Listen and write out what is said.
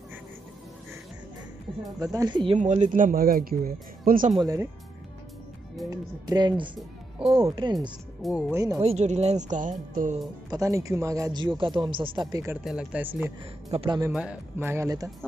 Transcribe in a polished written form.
पता नहीं ये मॉल इतना महंगा क्यों है। कौन सा मॉल है रे? ट्रेंड्स। ओ ट्रेंड्स, वो वही ना, वही जो रिलायंस का है। तो पता नहीं क्यों महंगा है। जियो का तो हम सस्ता पे करते हैं लगता है, इसलिए कपड़ा में महंगा लेता है।